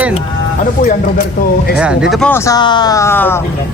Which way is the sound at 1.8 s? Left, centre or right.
Centre.